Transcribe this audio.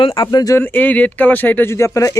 আপনার জন্য এই রেড কালার শাড়িটা যদি আপনারা